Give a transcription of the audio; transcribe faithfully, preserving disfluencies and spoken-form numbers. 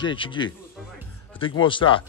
Gente, Gui, eu tenho que mostrar.